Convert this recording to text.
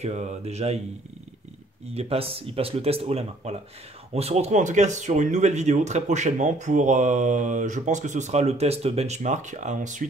Déjà, il passe le test haut la main. Voilà. On se retrouve en tout cas sur une nouvelle vidéo très prochainement pour, je pense que ce sera le test benchmark. Ensuite,